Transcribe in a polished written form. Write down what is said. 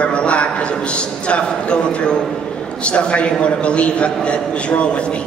A lot because it was tough going through stuff I didn't want to believe that was wrong with me.